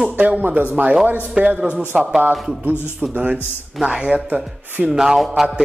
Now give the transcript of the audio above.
É uma das maiores pedras no sapato dos estudantes na reta final até